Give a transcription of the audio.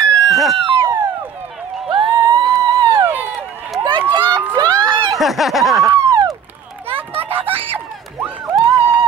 Good job, Joy!